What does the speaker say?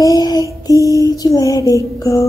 Why did you let it go?